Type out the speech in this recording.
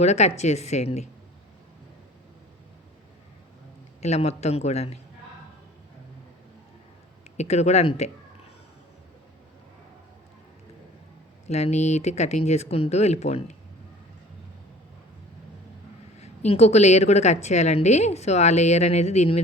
కూడా కట్ చేసేయండి ఇలా మొత్తం కూడా. ఇక్కడ కూడా అంతే, ఇలా నీట్గా కటింగ్ చేసుకుంటూ వెళ్ళిపోండి. ఇంకొక లేయర్ కూడా కట్ చేయాలండి. సో ఆ లేయర్ అనేది దీని మీద.